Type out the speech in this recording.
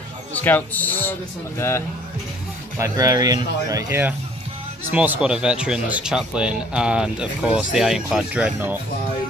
Scouts right there, Librarian right here, small squad of veterans, Chaplain, and of course the Ironclad Dreadnought.